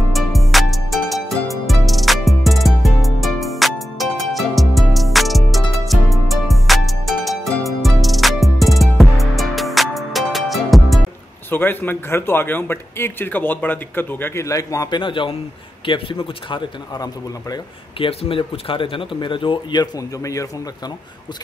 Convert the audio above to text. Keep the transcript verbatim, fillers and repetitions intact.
So guys मैं घर तो आ गया हूँ, बट एक चीज़ का बहुत बड़ा दिक्कत हो गया कि लाइक वहाँ पे ना जब हम के एफ सी में कुछ खा रहे थे ना, आराम से बोलना पड़ेगा, के एफ सी में जब कुछ खा रहे थे ना तो मेरा जो ईयरफोन, जो मैं ईयरफोन रखता ना, उसके।